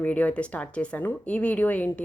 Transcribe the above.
Video అయితే start చేశాను. ఈ వీడియో ఏంటి?